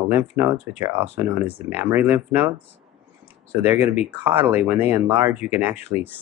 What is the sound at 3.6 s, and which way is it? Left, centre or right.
Speech, centre.